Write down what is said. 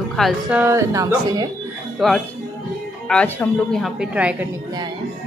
खालसा नाम से है। तो आज हम लोग यहाँ पे ट्राई करने के लिए आए हैं।